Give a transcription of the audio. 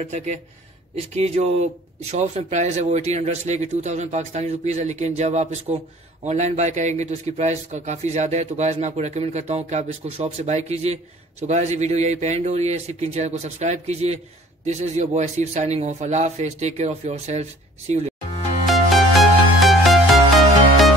तक है। इसकी जो शॉप्स में प्राइस है वो 1800 से लेकर 2000 पाकिस्तानी रुपीज़ है, लेकिन जब आप इसको ऑनलाइन बाय करेंगे तो इसकी प्राइस काफ़ी ज़्यादा है। तो गाइस मैं आपको रेकमेंड करता हूँ कि आप इसको शॉप से बाय कीजिए। सो गाइस ये वीडियो यही पे एंड हो रही है। हसीब किंग चैनल को सब्सक्राइब कीजिए। This is your boy Haseeb signing off. Allah हाफिज़, take care of yourself, see you.